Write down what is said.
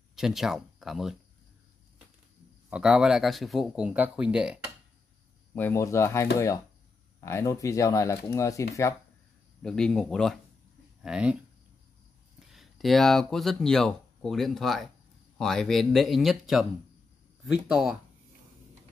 Trân trọng cảm ơn. Báo cáo với lại các sư phụ cùng các huynh đệ, 11 giờ 20 rồi. Đấy, nốt video này là cũng xin phép được đi ngủ rồi. Đấy. Thì có rất nhiều cuộc điện thoại hỏi về đệ nhất trầm Victor.